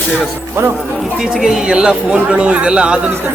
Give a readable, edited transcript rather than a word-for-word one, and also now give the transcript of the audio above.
ಮನು, ಇತ್ತೀಚೆಗೆ ಈ ಎಲ್ಲ ಫೋನ್ಗಳು ಇದೆಲ್ಲ ಆಧುನಿಕ.